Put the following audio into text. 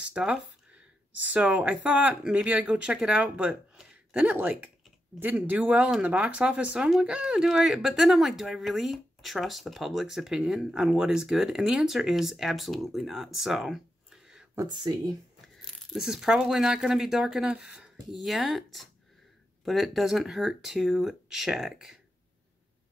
Stuff. So I thought maybe I'd go check it out, but then it like didn't do well in the box office. So I'm like, oh, do I? But then I'm like, do I really trust the public's opinion on what is good? And the answer is absolutely not. So let's see. This is probably not going to be dark enough yet, but it doesn't hurt to check.